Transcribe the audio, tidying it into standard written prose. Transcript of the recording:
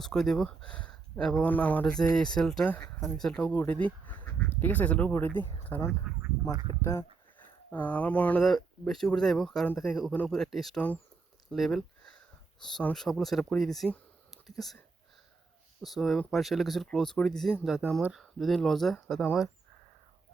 করে দেবো। এবং আমার যে এসএলটা, আমি এসএলটা উপরে উঠে দিই, ঠিক আছে? এসএলটা উপরে উঠে দিই, কারণ মার্কেটটা আমার মনে হয় না বেশি উপরে যাইব, কারণ দেখে ওখানে উপরে একটা strong level. So আমি সবগুলো সেট আপ করে দিয়েছি, ঠিক আছে? সো এবং পার্শিয়ালি কিছু ক্লোজ করে দিছি, যাতে আমার যদি লস যায়, তাতে আমার।